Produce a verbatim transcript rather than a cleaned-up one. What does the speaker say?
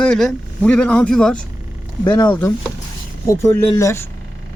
Böyle. Buraya ben amfi var. Ben aldım. Hoparlörler.